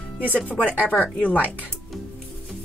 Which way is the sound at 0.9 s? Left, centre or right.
Left.